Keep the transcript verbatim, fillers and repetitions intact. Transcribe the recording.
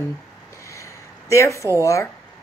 Therefore,